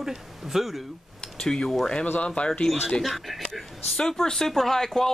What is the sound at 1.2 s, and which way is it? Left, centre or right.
Speech, centre.